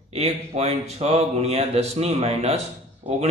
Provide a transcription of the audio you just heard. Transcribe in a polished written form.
1.6 ગુણ્યા 10ની માઇનસ 19.